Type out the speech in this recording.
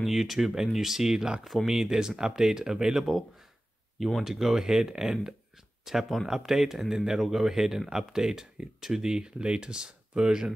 YouTube and you see, like for me, there's an update available. You want to go ahead and tap on update, and then that'll go ahead and update to the latest version.